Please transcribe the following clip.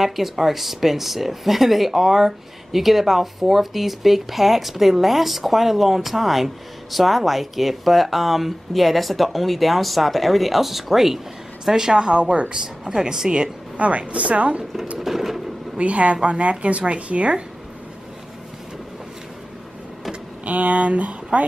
Napkins are expensive. They are. You get about 4 of these big packs, but they last quite a long time. So I like it. But yeah, that's like the only downside, but everything else is great. So let me show you how it works. Okay, I can see it. All right, so we have our napkins right here. And probably